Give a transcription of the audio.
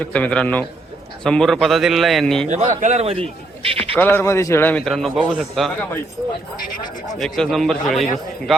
शकता मित्रांनो, संपूर्ण पता दिलेला आहे यांनी. हे बघा कलर मध्ये. कलर मध्ये शेळ्या आहे मित्रांनो, बघू शकता. बघा म्हैस. एकच नंबर शेळी.